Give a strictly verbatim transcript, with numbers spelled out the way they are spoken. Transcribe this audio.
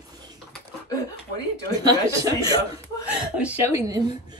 What are you doing? I just see you go. I'm showing them.